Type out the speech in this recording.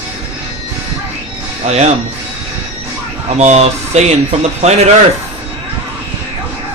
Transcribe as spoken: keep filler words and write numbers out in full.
I am. I'm a Saiyan from the planet Earth!